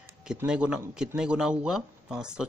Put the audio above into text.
कितने गुना हुआ? 500।